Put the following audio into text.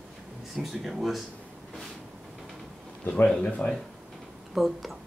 It seems to get worse. The right or left eye? Both.